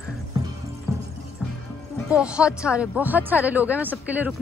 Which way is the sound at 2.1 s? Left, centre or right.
Centre.